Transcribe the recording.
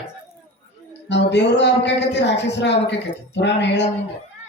ನಾವು ದೇವರು ಆಗ್ಬೇಕಾಕತಿ, ರಾಕ್ಷಸರು ಆಗ್ಬೇಕಾಕತಿ. ಪುರಾಣ ಹೇಳ ಮುಂದೆ.